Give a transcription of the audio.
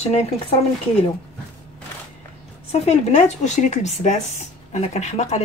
أنا يمكن أكثر من كيلو. صافي البنات، وشريت البسباس، أنا كنحماق على.